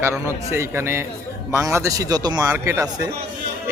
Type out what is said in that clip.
কারণ হচ্ছে এইখানে বাংলাদেশি যত মার্কেট আছে।